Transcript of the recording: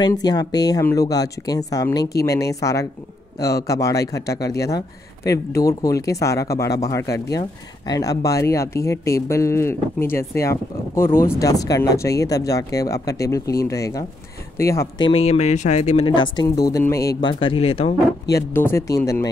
Friends, यहाँ पे हम लोग आ चुके हैं सामने कि मैंने सारा कबाड़ा इकट्ठा कर दिया था, फिर डोर खोल के सारा कबाड़ा बाहर कर दिया। एंड अब बारी आती है टेबल में, जैसे आपको रोज़ डस्ट करना चाहिए तब जाके आपका टेबल क्लीन रहेगा। तो ये हफ्ते में ये मैं शायद ये मैंने डस्टिंग 2 दिन में एक बार कर ही लेता हूँ या 2 से 3 दिन में।